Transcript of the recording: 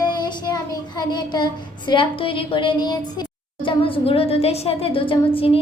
এসে আমি এখানে একটা সিরাপ তৈরি করে নিয়েছি। 2 চামচ গুঁড়ো দুধের সাথে 2 চামচ চিনি।